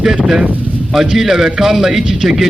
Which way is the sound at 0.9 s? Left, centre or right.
Centre.